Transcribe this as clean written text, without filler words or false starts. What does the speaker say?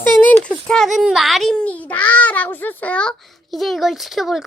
좋다는 말입니다. 라고 썼어요. 이제 이걸 지켜볼.